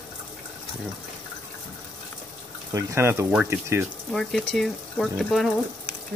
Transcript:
So you kind of have to work it too. Work it too. Work the butthole.